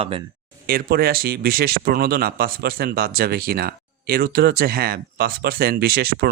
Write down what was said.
পাবেন। এরপরে আসি বিশেষ প্রণোদনা 5% বাদ যাবে কিনা। এর উত্তর হচ্ছে হ্যাঁ, 5% বিশেষ।